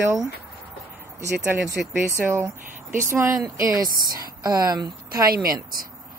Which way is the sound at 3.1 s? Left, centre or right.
Right.